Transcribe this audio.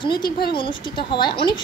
রাজনৈতিকভাবে অনুষ্ঠিত হওয়ায় অনেক।